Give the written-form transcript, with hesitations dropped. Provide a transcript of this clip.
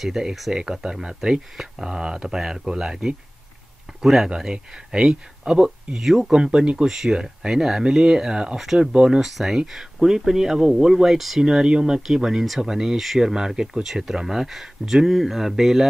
सिधा 171 मात्रै तपाईहरुको लागि कुरा गरे है। अब यो कम्पनीको सेयर हैन, हामीले आफ्टर बोनस चाहिँ कुनै पनि अब वर्ल्ड वाइड सिनारियोमा के भनिन्छ भने सेयर मार्केटको क्षेत्रमा जुन बेला।